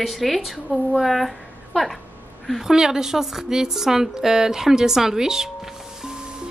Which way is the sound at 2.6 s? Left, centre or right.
Centre.